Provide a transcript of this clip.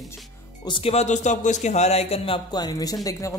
उसके बाद दोस्तों आपको इसके हर आइकन में आपको एनिमेशन देखने को।